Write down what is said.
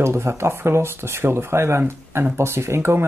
Schulden hebt afgelost, dus schuldenvrij bent en een passief inkomen.